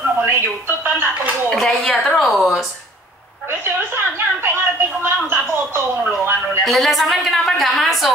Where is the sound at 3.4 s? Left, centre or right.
Right.